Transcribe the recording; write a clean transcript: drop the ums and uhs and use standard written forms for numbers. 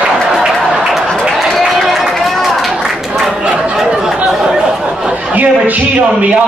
You ever cheat on me, I'll